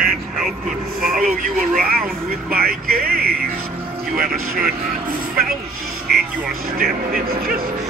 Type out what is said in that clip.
Can't help but follow you around with my gaze. You have a certain bounce in your step that's just